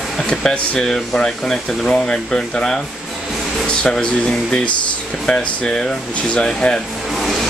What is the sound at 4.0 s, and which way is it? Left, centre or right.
Speech, centre.